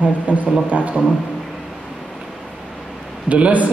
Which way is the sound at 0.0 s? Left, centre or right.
Right.